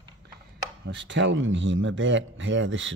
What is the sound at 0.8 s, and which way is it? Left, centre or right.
Speech, right.